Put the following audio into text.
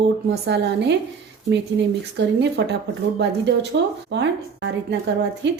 લોટ, મસાલા અને મેથીને મિક્સ કરીને ફટાફટ લોટ બાંધી દો છો, પણ આ રીતના કરવાથી.